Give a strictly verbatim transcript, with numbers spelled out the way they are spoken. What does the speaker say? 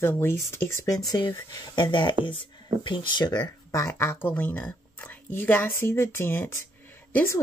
The least expensive, and that is Pink Sugar by Aquolina. You guys see the dent. This was